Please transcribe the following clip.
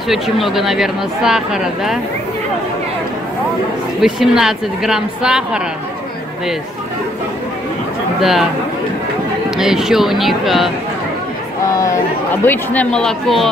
Очень много, наверное, сахара, да? 18 грамм сахара здесь. Да. А еще у них обычное молоко.